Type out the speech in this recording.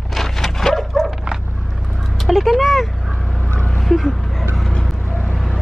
Halika na!